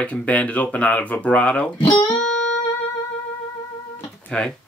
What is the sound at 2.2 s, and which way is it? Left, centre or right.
Music, centre.